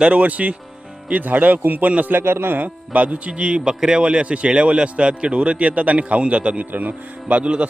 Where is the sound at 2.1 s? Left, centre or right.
Right.